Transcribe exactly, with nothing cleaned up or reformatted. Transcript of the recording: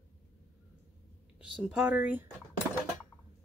Some pottery.